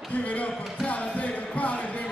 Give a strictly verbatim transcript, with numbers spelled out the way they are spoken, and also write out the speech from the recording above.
Give it up for Talladega College.